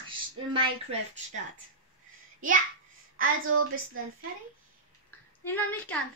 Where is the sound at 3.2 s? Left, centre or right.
Right.